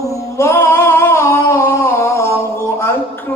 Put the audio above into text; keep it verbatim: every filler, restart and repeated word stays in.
الله أكبر.